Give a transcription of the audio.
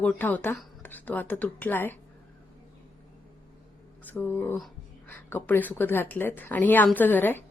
गोठा होता, तर तो आता तुटला आहे. सो कपडे सुकत घातलेत आणि हे आमचं घर आहे.